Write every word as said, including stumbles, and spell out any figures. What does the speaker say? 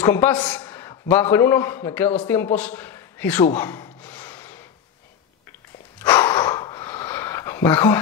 Compás, bajo en uno, me quedo dos tiempos y subo. Bajo.